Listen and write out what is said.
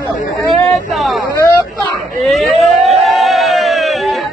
Eita! Epa!